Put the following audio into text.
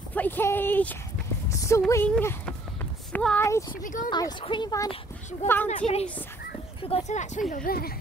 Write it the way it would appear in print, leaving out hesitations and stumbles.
Footy cage, swing, slide, Should we go ice cream van, fountains. Should we go to that swing over there?